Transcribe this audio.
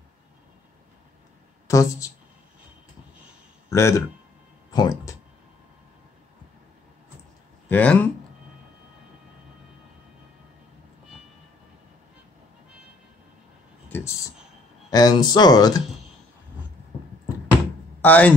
Touch red point. Then this. And third, I